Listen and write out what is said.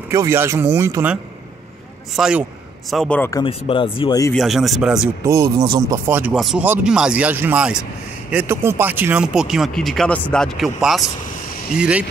Porque eu viajo muito, né? Saio brocando esse Brasil aí, viajando esse Brasil todo. Nós vamos para Foz do Iguaçu, rodo demais, viajo demais. E aí tô compartilhando um pouquinho aqui de cada cidade que eu passo. E irei